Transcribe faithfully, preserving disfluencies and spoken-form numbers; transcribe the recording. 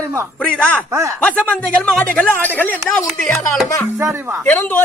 புரியுதா? பசுமந்தைகள் மாடுகள் ஆடுகள் எல்லாம் உண்டு ஏராளமா. சரிமா. திறந்தோறும்.